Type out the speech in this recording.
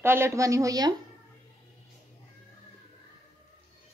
Toilet बनी हुई है।